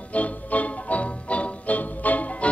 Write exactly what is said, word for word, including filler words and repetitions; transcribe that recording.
(no speech)